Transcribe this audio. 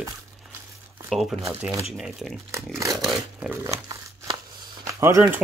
Open without damaging anything. Maybe that way. There we go. 120.